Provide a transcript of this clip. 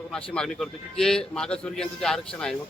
अशी मागणी करतो की जे मागासवर्गीयांचं जे आरक्षण आहे, मग.